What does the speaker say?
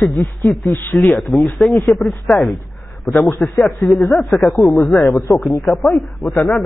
10 тысяч лет мы не в состоянии себе представить. Потому что вся цивилизация, какую мы знаем, вот сколько ни копай, вот она.